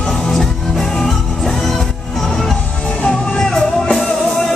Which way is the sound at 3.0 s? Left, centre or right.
Left.